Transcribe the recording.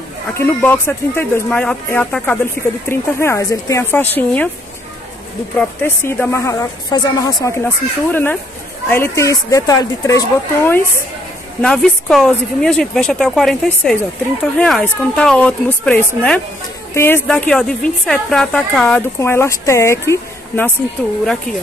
Aqui no box é 32, mas é atacado, ele fica de R$ 30. Ele tem a faixinha do próprio tecido, faz a amarração aqui na cintura, né? Aí ele tem esse detalhe de três botões. Na viscose, viu, minha gente? Veste até o 46, ó, R$ 30. Como tá ótimo os preços, né? Tem esse daqui, ó, de 27 para atacado, com elastec na cintura aqui, ó.